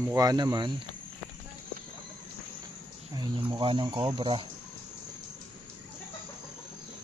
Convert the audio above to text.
Mukha naman. Ayun yung mukha ng cobra.